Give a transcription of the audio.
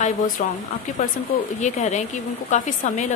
I was wrong. आपके person को ये कह रहे हैं कि उनको काफ़ी समय लगा।